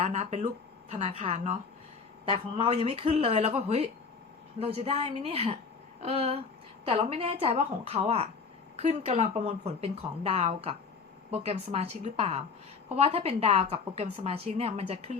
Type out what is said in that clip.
นะ เป็นรูปธนาคารเนาะ แต่ของเรายังไม่ขึ้นเลยแล้วก็เฮ้ย เราจะได้ไหมเนี่ย เออ แต่เราไม่แน่ใจว่าของเขาอ่ะ ขึ้นกำลังประมวลผลเป็นของดาวกับโปรแกรมสมาชิกหรือเปล่า เพราะว่าถ้าเป็นดาวกับโปรแกรมสมาชิกเนี่ยมันจะขึ้น